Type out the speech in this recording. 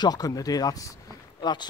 Shocking today. That's